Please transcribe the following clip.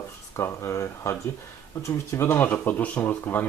Wszystko chodzi. Oczywiście wiadomo, że po dłuższym użytkowaniu.